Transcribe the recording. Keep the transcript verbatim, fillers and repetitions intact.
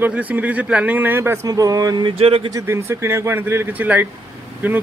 କରିଥିଲି ସେମିତି କିଛି ପ୍ଲାନିଂ ନାହିଁ, ବାସ୍ ମୁଁ ନିଜର କିଛି ଜିନିଷ କିଣିବାକୁ ଆଣିଥିଲି, କିଛି ଲାଇଟ୍। କିଣୁ।